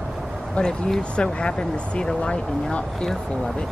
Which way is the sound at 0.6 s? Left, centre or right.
Centre.